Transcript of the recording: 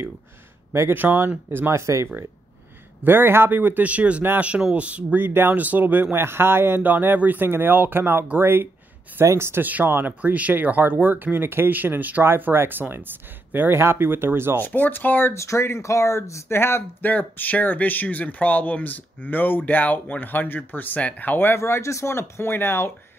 Megatron is my favorite. Very happy with this year's National. We'll read down just a little bit. Went high end on everything, and they all come out great. Thanks to Sean. Appreciate your hard work, communication, and strive for excellence. Very happy with the results. Sports cards, trading cards, they have their share of issues and problems, no doubt, 100%. However, I just want to point out